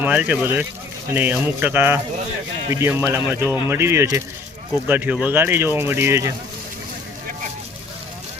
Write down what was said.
માલ છે બધો અને અમુક ટકા મીડિયમ માલ આમાં જોવા મળી રહ્યો છે. કોક ગાંઠિયો બગાડી જોવા મળી રહ્યો છે.